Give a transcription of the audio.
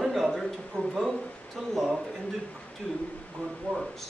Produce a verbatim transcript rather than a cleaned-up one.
Another to provoke to love and to do good works.